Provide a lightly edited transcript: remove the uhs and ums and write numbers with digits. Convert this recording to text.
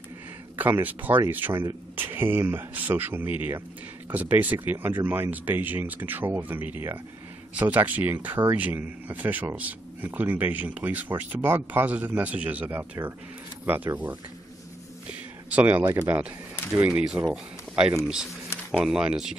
Communist Party is trying to tame social media because it basically undermines Beijing's control of the media. So it's actually encouraging officials, including Beijing Police Force, to blog positive messages about their work. Something I like about doing these little items online is you